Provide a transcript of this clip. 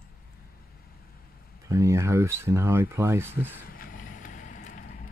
Plenty of house in high places.